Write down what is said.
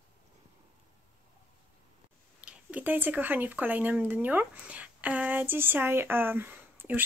Witajcie kochani w kolejnym dniu. Dzisiaj już